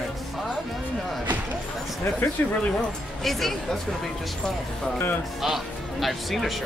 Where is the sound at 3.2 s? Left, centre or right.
Centre.